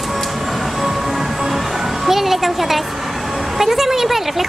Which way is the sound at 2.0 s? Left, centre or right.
Centre.